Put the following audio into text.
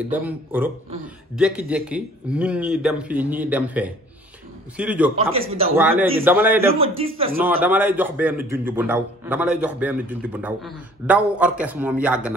Dem Europe, jékki-jékki nit ñi dem fii, ñii dem fee. Sidi Diop. Orchestre bi daw. Waa léegi dama lay def Lu ma 10 personnes. Non, dama lay jox benn junj bu ndaw. Dama lay jox benn junj bu ndaw. Daw orchestre moom yàgg na.